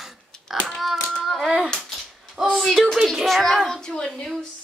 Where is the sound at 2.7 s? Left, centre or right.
Centre.